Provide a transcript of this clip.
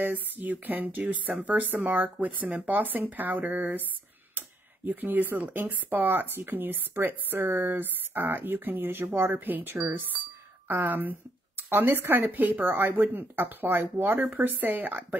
You can do some Versamark with some embossing powders. You can use little ink spots. You can use spritzers. You can use your water painters. On this kind of paper, I wouldn't apply water per se, but